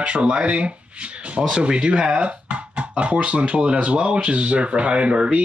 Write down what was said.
Natural lighting. Also, we do have a porcelain toilet as well, which is reserved for high-end RV.